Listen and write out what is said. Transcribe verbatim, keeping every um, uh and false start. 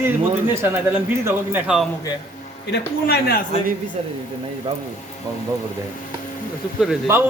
মধ্যে নেশা নাই, তাহলে আমি বিড়ি দেবো কিনা খাওয়া মুখে, এটা কোন আইনে আছে? আমি বিচারে দিতে নাই বাবু, বাবু বাবুর দেয়। চুপ করে দে। বাবু।